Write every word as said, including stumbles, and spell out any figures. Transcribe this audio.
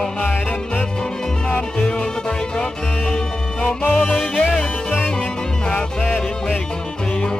All night and listen until the break of day. No more to hear him singing, how sad it makes him feel.